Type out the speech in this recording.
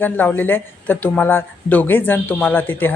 लावलेले आहे. तर तुम्हाला दोघेजण तुम्हाला तिथे.